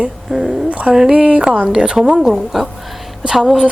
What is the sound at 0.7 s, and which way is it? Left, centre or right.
Speech, right.